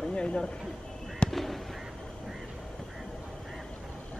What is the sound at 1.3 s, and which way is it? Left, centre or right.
Fireworks, centre.